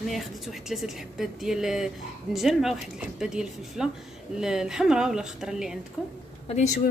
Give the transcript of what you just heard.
هنايا خديت واحد 3 الحبات ديال الدنجال مع واحد الحبة ديال الفلفله الحمراء ولا الخضراء اللي عندكم. غادي نشوي.